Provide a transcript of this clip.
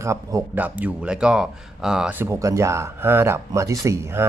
ครับ 6 ดับอยู่แล้วก็16 กันยา 5 ดับมาที่ 4 5